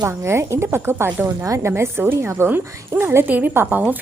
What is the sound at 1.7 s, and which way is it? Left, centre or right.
A woman's voice, right.